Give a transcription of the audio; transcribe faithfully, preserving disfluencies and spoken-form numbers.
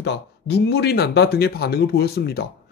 눈물이 난다 등의 반응을 보였습니다.